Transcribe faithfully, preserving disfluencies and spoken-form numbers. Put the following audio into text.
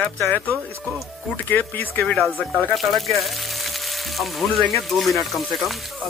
आप चाहे तो इसको कूट के पीस के भी डाल सकते हैं। तड़का तड़क गया है, हम भून देंगे दो मिनट कम से कम।